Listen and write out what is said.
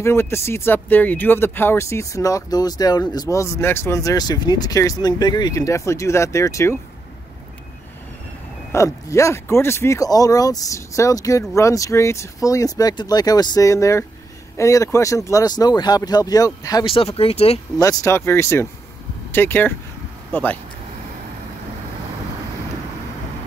Even with the seats up there, you do have the power seats to knock those down, as well as the next ones there. So if you need to carry something bigger, you can definitely do that there too. Yeah, gorgeous vehicle all around. Sounds good, runs great, fully inspected like I was saying there. Any other questions, let us know. We're happy to help you out. Have yourself a great day. Let's talk very soon. Take care. Bye-bye.